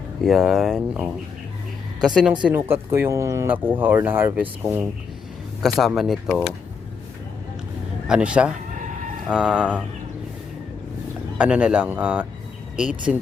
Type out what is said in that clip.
Yan, oh. Kasi nung sinukat ko yung nakuha or na-harvest kong kasama nito, ano siya? Ano na lang, 8 cm.